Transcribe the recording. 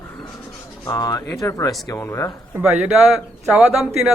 এটার প্রাইস কেমন ভাইয়া? ভাই, এটা চাওয়া দাম তিন।